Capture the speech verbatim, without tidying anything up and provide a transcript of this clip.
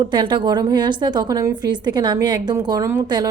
তেলটা গরম হয়ে আসছে তখন আমি ফ্রিজ থেকে নামিয়ে একদম গরম তেল।